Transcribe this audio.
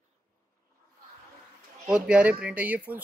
बहुत प्यारे प्रिंट है ये, फुल।